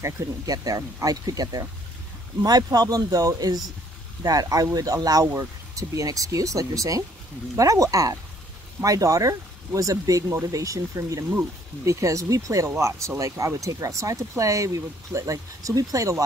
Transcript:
I couldn't get there. I could get there. My problem, though, is that I would allow work to be an excuse, like you're saying. But I will add, my daughter was a big motivation for me to move because we played a lot. So, like, I would take her outside to play. We would play, like, so we played a lot.